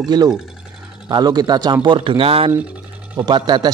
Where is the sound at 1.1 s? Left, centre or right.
Right.